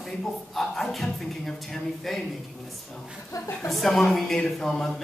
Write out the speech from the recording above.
I kept thinking of Tammy Faye making this film. Who's someone we made a film of.